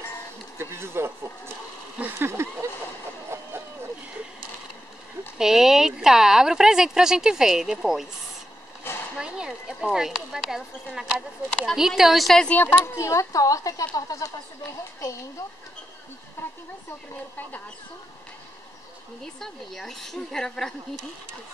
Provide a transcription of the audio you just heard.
Che pediu la foto. Eita, abre o presente pra gente ver depois. Mãe, eu pensava que o Batelo fosse na casa flutuante. Então, Estezinha partiu a torta, que a torta já tá se derretendo. E pra quem vai ser o primeiro pedaço? Ninguém sabia que era pra mim.